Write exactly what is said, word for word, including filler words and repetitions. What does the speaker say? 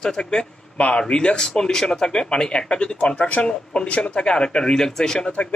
থাকবে বা রিল্যাক্স কন্ডিশনে থাকবে, মানে একটা যদি কন্ট্রাকশন কন্ডিশনে থাকে আর একটা রিল্যাক্সেশনে থাকবে।